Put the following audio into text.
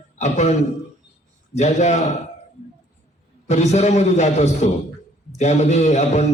आपण ज्या ज्या परिसरामध्ये जात असतो त्यामध्ये आपण.